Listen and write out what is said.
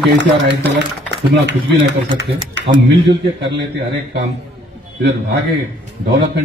केसीआर है तक तुम लोग कुछ भी नहीं कर सकते। हम मिलजुल के कर लेते हर एक काम। इधर आगे डेवलपमेंट।